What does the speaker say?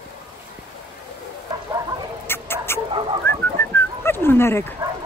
Chodź, Brunerek.